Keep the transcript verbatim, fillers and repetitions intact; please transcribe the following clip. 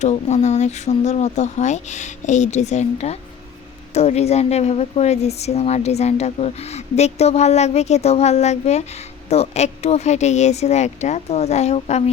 মানে অনেক সুন্দর মতো হয় এই ডিজাইনটা। তো ডিজাইনটা এভাবে করে দিচ্ছিলাম, আর ডিজাইনটা দেখতেও ভালো লাগবে, খেতেও ভালো লাগবে। তো একটু ফেটে গিয়েছিলো একটা, তো যাই হোক আমি।